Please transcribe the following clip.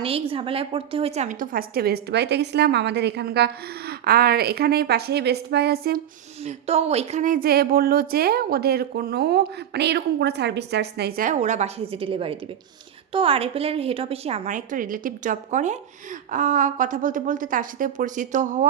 অনেক ঝামেলায় পড়তে হয়েছে। আমি তো ফার্স্টে বেস্ট বাইতে গেছিলাম, আমাদের এখানকার আর এখানেই পাশেই বেস্ট বাই আছে। তো ওইখানে যে বললো যে ওদের কোনো মানে এরকম কোনো সার্ভিস চার্জ নাই, যায় ওরা বাসায় যে ডেলিভারি দিবে। তো আরএফএলের হেড অফিসে আমার একটা রিলেটিভ জব করে। কথা বলতে বলতে তার সাথে পরিচিত হওয়া।